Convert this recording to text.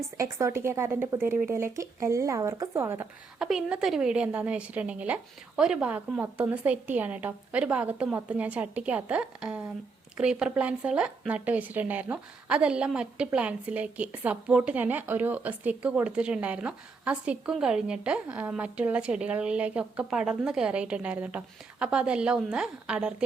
Exotica ഗാർഡന്റെ പുതിയൊരു വീഡിയോയിലേക്ക് എല്ലാവർക്കും സ്വാഗതം. അപ്പോൾ ഇന്നത്തെ ഒരു വീഡിയോ എന്താണെന്ന് വെച്ചിട്ടുണ്ടെങ്കിൽ ഒരു ഭാഗം മൊത്തം ഒന്ന് സെറ്റ് ചെയ്യാണ് കേട്ടോ. ഒരു ഭാഗത്ത് മൊത്തം ഞാൻ ചട്ടിക്കകത്ത് ക്രീപ്പർ പ്ലാന്റ്സുകൾ നട്ട് വെച്ചിട്ടുണ്ടായിരുന്നു. അതെല്ലാം മറ്റ് പ്ലാന്റ്സിലേക്ക് സപ്പോർട്ട് ഞാൻ ഒരു സ്റ്റിക്ക് കൊടുത്തിട്ടുണ്ടായിരുന്നു. ആ സ്റ്റിക്കും കഴിഞ്ഞിട്ട് മറ്റുള്ള ചെടികളിലേക്കൊക്കെ പടർന്ന് കയറിയിട്ടുണ്ടായിരുന്നു കേട്ടോ. അപ്പോൾ അതെല്ലാം ഒന്ന് അടർത്തി.